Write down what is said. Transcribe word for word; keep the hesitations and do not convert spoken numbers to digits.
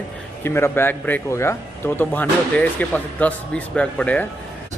कि मेरा bag break हो गया, तो तो बहाने होते हैं। इसके पास दस बीस बैग पड़े हैं।